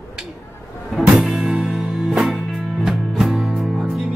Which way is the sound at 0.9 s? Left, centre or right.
Centre.